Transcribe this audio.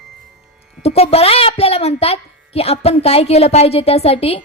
तुकोबाराय आपल्याला म्हणतात की आपण काय केलं पाहिजे त्यासाठी?